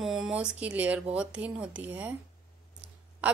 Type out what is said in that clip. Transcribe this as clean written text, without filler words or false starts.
मोमोज़ की लेयर बहुत थिन होती है। अब।